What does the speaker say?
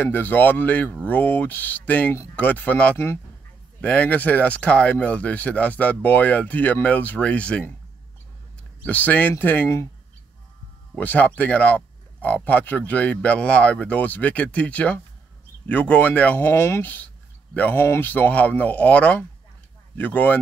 Disorderly, rude, stink, good for nothing. They ain't gonna say that's Kai Mills. They say that's that boy Althea Mills raising. The same thing was happening at our Patrick J. Bethel High with those wicked teacher. You go in their homes don't have no order. You go in